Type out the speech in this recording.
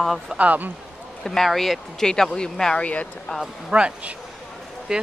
Of the Marriott, the JW Marriott brunch.